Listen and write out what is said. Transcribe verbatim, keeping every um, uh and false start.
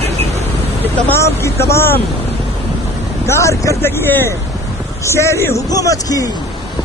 ये तमाम की तमाम कारकर्दगी है शहरी हुकूमत की।